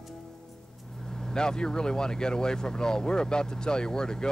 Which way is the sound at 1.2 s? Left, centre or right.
Left.